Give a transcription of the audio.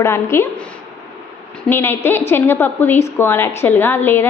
నేనైతే శనగపప్పు తీసుకోవాలి యాక్చువల్గా, అది.